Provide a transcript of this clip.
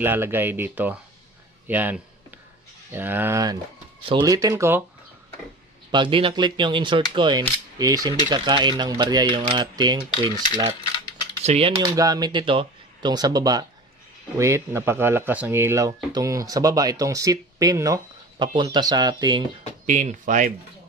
Ilalagay dito. Yan. Yan. So ulitin ko, pag di na-click yung insert coin, is hindi kakain ng barya yung ating coin slot. So yan yung gamit nito, itong sa baba. Wait, napakalakas ang ilaw. Itong sa baba, itong seat pin, no? Papunta sa ating pin 5.